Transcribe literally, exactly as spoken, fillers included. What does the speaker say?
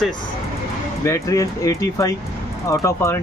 Battery health eighty five out of warranty.